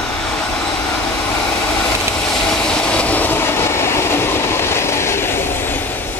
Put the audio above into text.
(no speech)